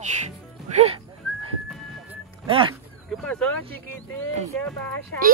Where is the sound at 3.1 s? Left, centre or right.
Centre.